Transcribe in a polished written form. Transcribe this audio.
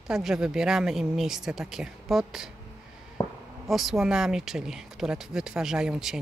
Także wybieramy im miejsce takie pod osłonami, czyli które wytwarzają cień.